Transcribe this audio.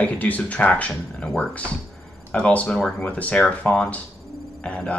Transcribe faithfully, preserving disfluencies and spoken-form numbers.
I could do subtraction and it works. I've also been working with the serif font, and uh,